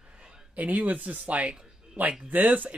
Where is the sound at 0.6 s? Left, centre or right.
Right.